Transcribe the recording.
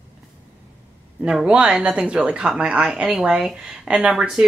Number one, nothing's really caught my eye anyway. And number two,